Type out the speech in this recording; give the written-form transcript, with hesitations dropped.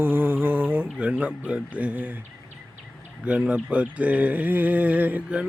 Ganapate Ganapate.